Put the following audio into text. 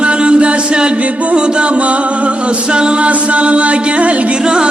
Önünde selvi budama, salına salına gel.